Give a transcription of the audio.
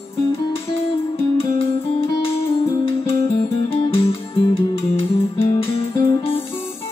(no speech)